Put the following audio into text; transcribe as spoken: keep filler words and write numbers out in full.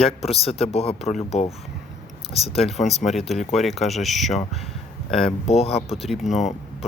Як просити Бога про любов? Святий Альфонс Марія де Лігуорі каже, що Бога потрібно